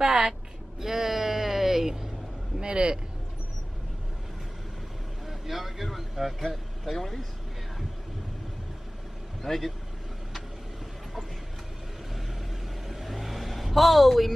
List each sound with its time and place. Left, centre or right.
0.0 s a sound: centre
2.6 s speech: right
5.2 s vehicle: centre
9.4 s speech: centre
12.8 s vehicle: centre